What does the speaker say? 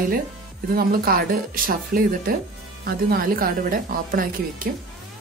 ഇത് നമ്മൾ card shuffle ചെയ്തിട്ട് ആദ്യം 4 കാർഡ് ഇവിടെ ഓപ്പൺ ആക്കി വെക്കും.